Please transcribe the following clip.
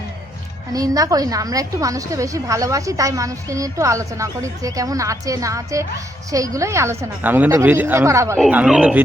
নিন্দা করি না, আমরা একটু মানুষকে বেশি ভালোবাসি, তাই মানুষকে নিয়ে একটু আলোচনা করি, যে কেমন আছে না আছে সেইগুলোই আলোচনা করি। আমি কিন্তু ওটাকে নিন্দা করা বলে। আমি কিন্তু।